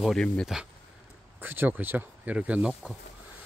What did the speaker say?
돌입니다. 크죠, 그죠? 이렇게 놓고.